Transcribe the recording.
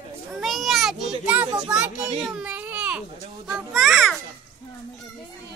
मैं चीता पापा के रूम में है। पापा।